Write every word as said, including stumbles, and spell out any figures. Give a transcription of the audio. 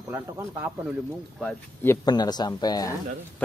Pelan kan kapan udah mungkat? Ya bener sampean.